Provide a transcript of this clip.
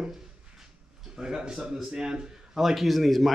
But I got this up in the stand. I like using these